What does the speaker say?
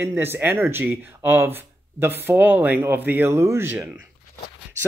In this energy of the falling of the illusion.